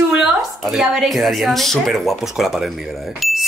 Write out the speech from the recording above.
Chulos, que ya veréis. Quedarían súper guapos con la pared negra, ¿eh?